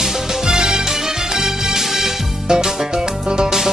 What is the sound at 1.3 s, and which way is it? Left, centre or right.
Music, centre.